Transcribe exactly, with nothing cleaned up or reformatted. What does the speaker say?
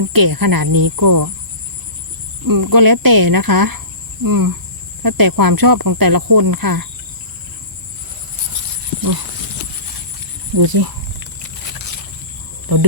แก่ขนาดนี้ก็ อืมก็แล้วแต่นะคะ อืมแล้วแต่ความชอบของแต่ละคนค่ะ ดู ดูสิ เรา